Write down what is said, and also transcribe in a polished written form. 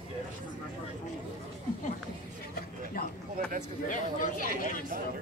No. Well, that's good.